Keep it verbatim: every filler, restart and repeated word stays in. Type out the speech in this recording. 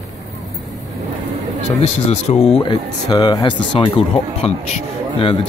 So this is a stall, it uh, has the sign called Hot Punch. Now the